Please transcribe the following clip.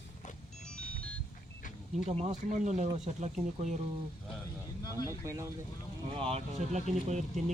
ఇంకా మస్తు మంది ఉండే చెట్ల కింద పోయారు. చెట్ల కింద పోయారు తిని.